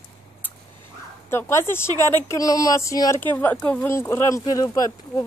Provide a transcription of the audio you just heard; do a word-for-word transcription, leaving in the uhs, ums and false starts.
Tô quase chegando aqui numa senhora que, que eu vou romper o